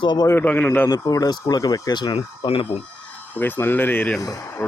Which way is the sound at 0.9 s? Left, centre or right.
Left.